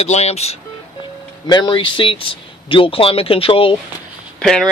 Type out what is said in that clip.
Headlamps, memory seats, dual climate control, panoramic.